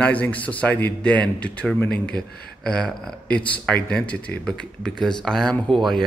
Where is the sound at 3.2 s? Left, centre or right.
Centre.